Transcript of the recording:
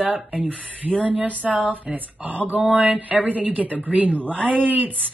up and you feeling yourself and it's all going, everything, you get the green lights.